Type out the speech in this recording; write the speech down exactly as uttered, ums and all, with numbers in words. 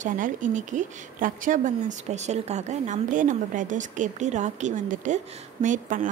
Channel. இன்றைக்கி ரக்ஷாபந்தன் ஸ்பெஷலுக்காக நம்மளே நம்ம பிரதர்ஸ்க்கு எப்படி ராக்கி வந்துட்டு மேட் பண்ணலாம்.